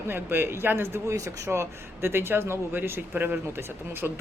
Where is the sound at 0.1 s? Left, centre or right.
Right.